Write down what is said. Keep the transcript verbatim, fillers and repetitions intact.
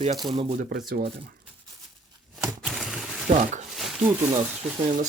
Як воно буде працювати. Так, тут у нас щось мені.